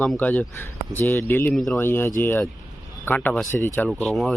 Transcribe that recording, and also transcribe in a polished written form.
કામકાજ જે ડેલી મિત્રો અહીંયા જે કાંટા પાસેથી ચાલુ કરવામાં આવે.